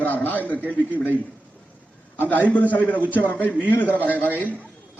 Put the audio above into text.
என்ற கேள்விக்கு விடை. அந்த 50% உச்சவரம்பை மீறுகிற வகையில்.